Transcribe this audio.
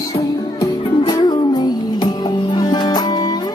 都美丽。